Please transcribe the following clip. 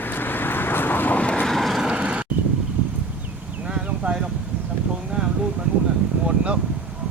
หน้าต้องใส่หรอกทำโชงหน้ามันรูดมานู่นน่ะวนแล้ว